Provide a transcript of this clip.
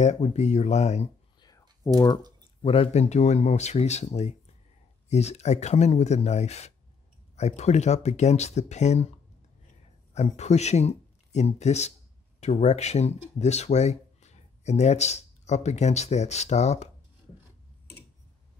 That would be your line. Or what I've been doing most recently is I come in with a knife, I put it up against the pin, I'm pushing in this direction this way, and that's up against that stop.